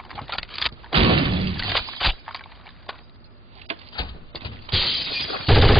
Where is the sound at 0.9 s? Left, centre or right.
Centre.